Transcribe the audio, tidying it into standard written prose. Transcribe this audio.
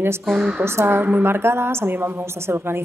Vienes con cosas muy marcadas, a mí me gusta ser organizada.